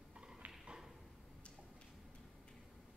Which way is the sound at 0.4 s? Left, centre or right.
Right.